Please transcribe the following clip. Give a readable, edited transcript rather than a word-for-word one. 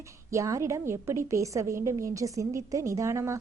யாரிடம் எப்படி பேச வேண்டும் என்று சிந்தித்து நிதானமாக.